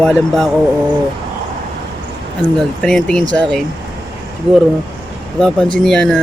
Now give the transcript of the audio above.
Ba ako o anong gagawin? Panay ang tingin sa akin. Siguro, mapapansin niya na.